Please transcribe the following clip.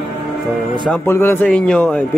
So, sample ko lang sa inyo. Ayun,